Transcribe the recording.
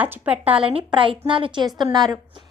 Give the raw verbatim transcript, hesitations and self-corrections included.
దాచిపెట్టాలని ప్రయత్నాలు చేస్తున్నారు.